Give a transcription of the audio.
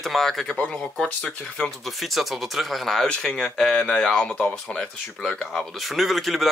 Te maken. Ik heb ook nog een kort stukje gefilmd op de fiets dat we op de terugweg naar huis gingen. En ja, al met al was het gewoon echt een superleuke avond. Dus voor nu wil ik jullie bedanken.